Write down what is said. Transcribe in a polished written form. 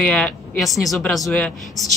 Jasně zobrazuje, s